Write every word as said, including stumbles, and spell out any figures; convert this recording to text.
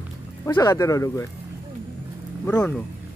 Masa gak rono kowe? Merono.